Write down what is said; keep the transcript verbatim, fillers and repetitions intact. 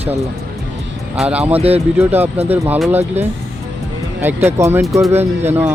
ইনশাল্লাহ। আর আমাদের ভিডিওটা আপনাদের ভালো লাগলে একটা কমেন্ট করবেন যেন।